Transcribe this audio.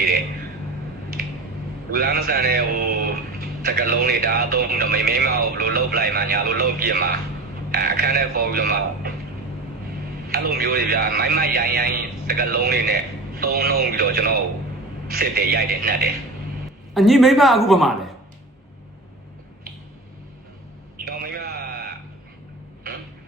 တယ်လူသားမဆန်တဲ့ဟိုစကလုံးတွေဒါအသုံးတော့မိမိမကိုဘလို့လုတ်ပလိုက်မှာညာလို့လုတ်ပြစ်မှာအခန်းထဲခေါ်ပြီးတော့မှအဲ့လိုမျိုးတွေဗျာမိုက်မိုက်ရိုင်းရိုင်းစကလုံးတွေနဲ့သုံးလုံးပြီးတော့ကျွန်တော်စစ်တယ်ရိုက်တယ်နှက်တယ် အညီမိမအခုဘယ်မှာလဲ။ ကျွန်တော်မိမဟမ်။